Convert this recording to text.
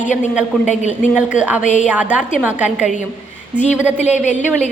നിങ്ങൾക്കുണ്ടെങ്കിൽ നിങ്ങൾക്ക് അവയെ യാഥാർത്ഥ്യമാക്കാൻ കഴിയും. ജീവിതത്തിലെ വെല്ലുവിളികൾ.